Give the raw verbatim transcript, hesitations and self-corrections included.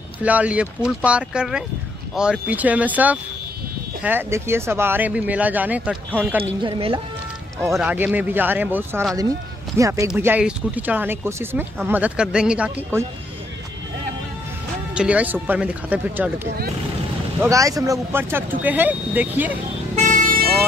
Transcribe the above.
फिलहाल ये पुल पार कर रहे हैं और पीछे में सब है, देखिए सब आ रहे हैं अभी मेला जाने, कठौन का निंझर मेला। और आगे में भी जा रहे हैं बहुत सारा आदमी। यहाँ पे एक भैया स्कूटी चढ़ाने की कोशिश में, हम मदद कर देंगे जाके कोई। चलिए गाइस ऊपर में दिखाते हैं फिर चढ़ के। तो गाइस हम लोग ऊपर चढ़ चुके हैं, देखिए। और।